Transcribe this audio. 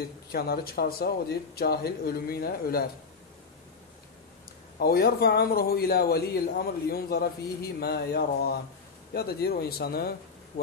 Kənara çıxarsa, o deyir, cahil ölümü ilə ölər. Əv yarfa amruhu ilə veliyyil amr liyunzara fihi ma yara. Ya da deyir, o insanı.